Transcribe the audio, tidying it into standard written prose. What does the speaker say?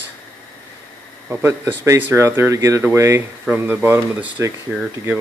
I'll put the spacer out there to get it away from the bottom of the stick here to give